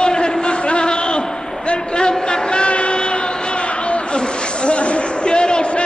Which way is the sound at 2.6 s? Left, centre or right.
Left.